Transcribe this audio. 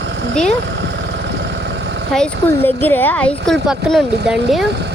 ఇది high school దగ్గరే, high school పక్కన ఉండిద్దండి.